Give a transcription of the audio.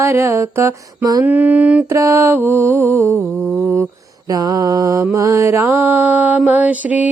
Taraka ಮಂತ್ರವು. Rama Rama.